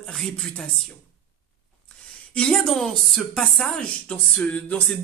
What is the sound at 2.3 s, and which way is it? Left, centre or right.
Speech, centre.